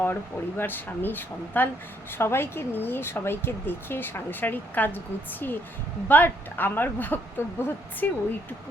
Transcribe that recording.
পরিবার, স্বামী, সন্তান সবাইকে নিয়ে, সবাইকে দেখে, সাংসারিক কাজ গুছিয়ে, বাট আমার বক্তব্য হচ্ছে ওইটুকু।